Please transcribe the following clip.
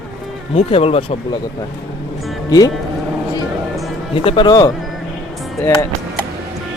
মুখে বলবা সবগুলা কথা। কি নিতে পারো?